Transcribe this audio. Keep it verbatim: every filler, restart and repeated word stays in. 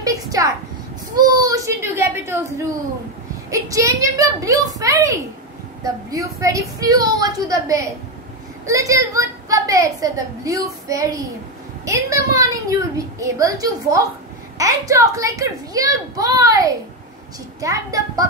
Big star swoosh into Geppetto's room. It changed into a blue fairy. The blue fairy flew over to the bed. "Little wood puppet," said the blue fairy, "in the morning you will be able to walk and talk like a real boy." She tapped the puppet.